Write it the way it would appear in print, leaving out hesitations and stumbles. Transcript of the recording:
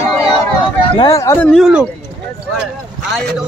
नया, अरे new look.